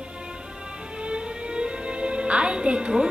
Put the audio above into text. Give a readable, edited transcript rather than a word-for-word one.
あえて遠